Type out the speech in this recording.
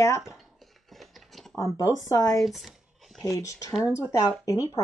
Gap on both sides. Page turns without any